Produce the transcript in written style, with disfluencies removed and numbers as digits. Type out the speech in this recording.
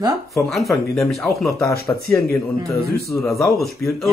vom Anfang, die nämlich auch noch da spazieren gehen und Süßes oder Saures spielen.